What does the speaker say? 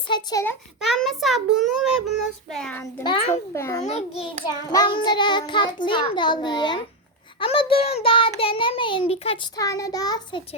Seçelim. Ben mesela bunu ve bunu beğendim. Ben Çok beğendim. bunu giyeceğim. Ben bunları katlayayım da alayım. Ama durun, daha denemeyin. Birkaç tane daha seçelim.